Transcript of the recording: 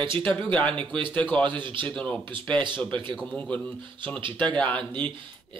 Nelle città più grandi queste cose succedono più spesso perché comunque sono città grandi.